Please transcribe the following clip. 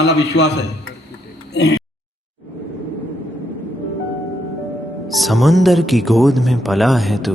मला विश्वास आहे. समुंदर की गोद में पला है तू.